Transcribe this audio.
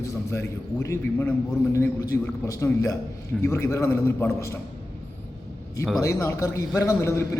സംസാരിക്കുക. ഒരു വിമൺ എംപവർമെന്റിനെ കുറിച്ച് ഇവർക്ക് പ്രശ്നമില്ല. ഇവർക്ക് ഇവരുടെ നിലനിൽപ്പാണ് പ്രശ്നം. ഈ പറയുന്ന ആൾക്കാർക്ക് ഇവരുടെ നിലനിൽപ്പിന്.